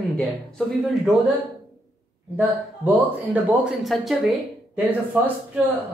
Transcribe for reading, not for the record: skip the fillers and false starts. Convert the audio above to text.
There. So we will draw the box in the box in such a way there is a first.